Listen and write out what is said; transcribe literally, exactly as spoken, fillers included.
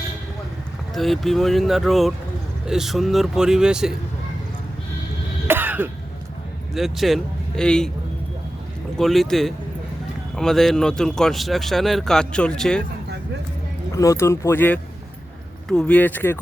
তো এই P Majumdar road, এই সুন্দর পরিবেশে দেখছেন, এই গলিতে আমাদের নতুন কনস্ট্রাকশানের কাজ চলছে, নতুন project two BHK.